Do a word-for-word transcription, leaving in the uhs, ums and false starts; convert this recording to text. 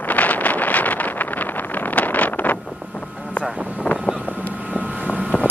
Ang sa?